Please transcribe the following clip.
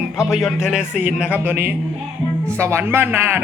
ภาพยนตร์เทเลซีนนะครับตัวนี้ สวรรค์บ้านนา